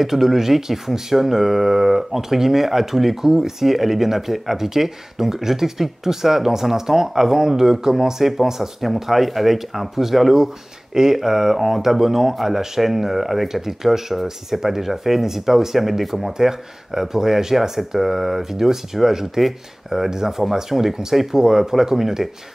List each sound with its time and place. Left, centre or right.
0.0 s speech: centre
16.3 s speech: centre